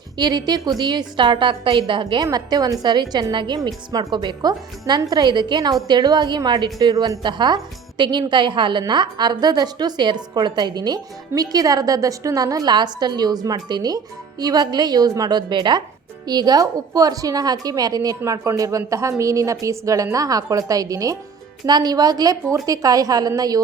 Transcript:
ಈ ರೀತಿ ಕುದಿ ಸ್ಟಾರ್ಟ್ ಆಗ್ತಾ ಇದ್ದ ಹಾಗೆ ಮತ್ತೆ ಒಂದು ಸಾರಿ ಚೆನ್ನಾಗಿ ಮಿಕ್ಸ್ ಮಾಡ್ಕೋಬೇಕು. ನಂತರ ಇದಕ್ಕೆ ನಾವು ತೆಳುವಾಗಿ ಮಾಡಿಟ್ಟಿರುವಂತಹ ತೆಂಗಿನಕಾಯಿ ಹಾಲನ್ನು ಅರ್ಧದಷ್ಟು ಸೇರಿಸ್ಕೊಳ್ತಾ ಇದ್ದೀನಿ. ಮಿಕ್ಕಿದ ಅರ್ಧದಷ್ಟು ನಾನು ಲಾಸ್ಟಲ್ಲಿ ಯೂಸ್ ಮಾಡ್ತೀನಿ, ಇವಾಗಲೇ ಯೂಸ್ ಮಾಡೋದು ಬೇಡ. ಈಗ ಉಪ್ಪು ಅರಿಶಿಣ ಹಾಕಿ ಮ್ಯಾರಿನೇಟ್ ಮಾಡ್ಕೊಂಡಿರುವಂತಹ ಮೀನಿನ ಪೀಸ್ಗಳನ್ನು ಹಾಕ್ಕೊಳ್ತಾ ಇದ್ದೀನಿ. ನಾನು ಇವಾಗಲೇ ಪೂರ್ತಿ ಕಾಯಿ ಹಾಲನ್ನು.